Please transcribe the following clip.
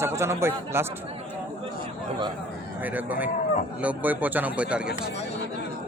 95 last. একদমই 90-95 target.